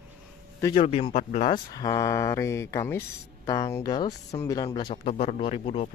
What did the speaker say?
7.14 hari Kamis tanggal 19 Oktober 2020.